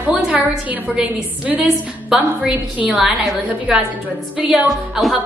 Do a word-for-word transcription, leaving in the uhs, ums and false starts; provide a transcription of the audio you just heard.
Whole entire routine for getting the smoothest bump-free bikini line. I really hope you guys enjoyed this video. I will have